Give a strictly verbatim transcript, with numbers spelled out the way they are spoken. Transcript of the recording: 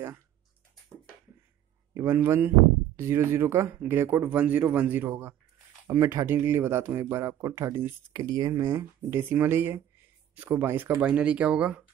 One one zero zero का Gray code one zero one zero होगा। अब मैं थर्टीन के लिए बताता हूँ एक बार आपको। थर्टीन के लिए मैं डेसिमल ही है, इसको इसका बाइनरी क्या होगा?